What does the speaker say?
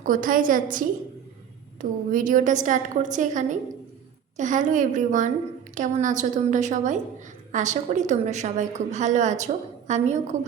কোথায় যাচ্ছি। তো ভিডিওটা স্টার্ট করছি এখানেই। তো হ্যালো এভরিওয়ান, কেমন আছো তোমরা সবাই? আশা করি তোমরা সবাই খুব ভালো আছো। আমিও খুব।